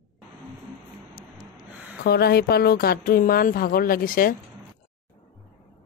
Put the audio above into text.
ঘৰ আহি পালোঁ, গাটো ইমান ভাগৰ লাগিছে।